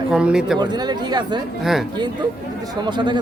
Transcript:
কম নিতে পারে। অরিজিনালি ঠিক আছে, হ্যাঁ। কিন্তু যদি সমস্যা থাকে।